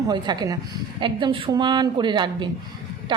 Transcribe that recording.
হয়ে থাকে না, একদম সমান করে রাখবেন।